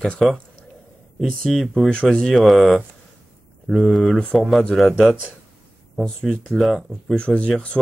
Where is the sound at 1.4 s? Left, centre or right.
Centre.